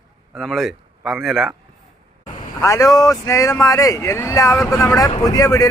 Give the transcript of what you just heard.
നമ്മൾ പറഞ്ഞുതരാം. ഹലോ സ്നേഹിതന്മാരെ, എല്ലാവർക്കും നമ്മുടെ പുതിയ വീഡിയോ.